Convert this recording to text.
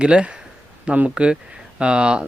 നമുക്ക്.